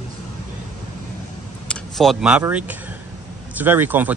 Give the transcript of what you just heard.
Ford Maverick. It's very comfortable.